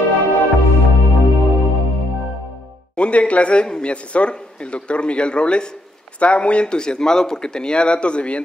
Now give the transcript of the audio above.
Un día en clase, mi asesor, el doctor Miguel Robles, estaba muy entusiasmado porque tenía datos de